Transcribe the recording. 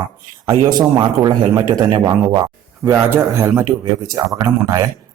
ISO മാർക്കുള്ള helmet തന്നെ വാങ്ങുക. വ്യാജ ഹെൽമറ്റ് ഉപയോഗിച്ച് അപകടമുണ്ടായാൽ